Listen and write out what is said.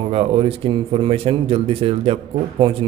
होगा और इसकी इन्फॉर्मेशन जल्दी से जल्दी आपको पहुंचने।